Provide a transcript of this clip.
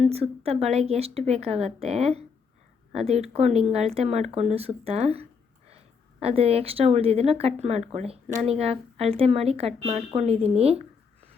ಸುತ್ತ ಬಳೆಗೆ ಎಷ್ಟು ಬೇಕಾಗತ್ತೆ ಅದು ಇಟ್ಕೊಂಡು ಹಿಂಗೆ ಅಳತೆ ಮಾಡಿಕೊಂಡು ಸುತ್ತ ಅದು ಎಕ್ಸ್ಟ್ರಾ ಉಳಿದಿದ್ದನ್ನು ಕಟ್ ಮಾಡ್ಕೊಳ್ಳಿ. ನಾನೀಗ ಅಳತೆ ಮಾಡಿ ಕಟ್ ಮಾಡ್ಕೊಂಡಿದ್ದೀನಿ.